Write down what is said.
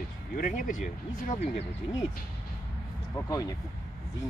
Jurek nie będzie, nic robił nie będzie, nic. Spokojnie, z nim.